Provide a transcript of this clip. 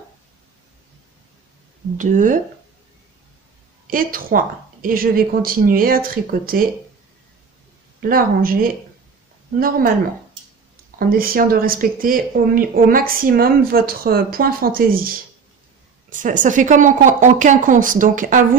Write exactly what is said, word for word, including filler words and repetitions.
deux et trois. Et je vais continuer à tricoter la rangée normalement, en essayant de respecter au, au maximum votre point fantaisie. Ça, ça fait comme en, en quinconce, donc à vous.